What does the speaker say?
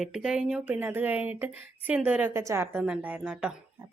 കെട്ടിക്കഴിഞ്ഞു. പിന്നെ അത് കഴിഞ്ഞിട്ട് സിന്ദൂരമൊക്കെ ചാർത്തുന്നുണ്ടായിരുന്നു കേട്ടോ.